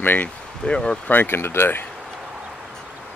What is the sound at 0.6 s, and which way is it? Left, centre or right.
Speech, centre.